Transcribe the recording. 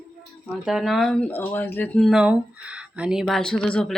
आता ना वाजलेत 9 आणि बालसुद्धा झोपला.